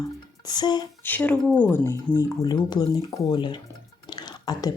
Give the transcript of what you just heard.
Це червоний мій улюблений колір. А тепер